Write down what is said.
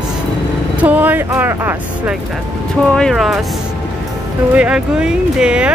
Toy R Us, like that. Toy R Us. So we are going there.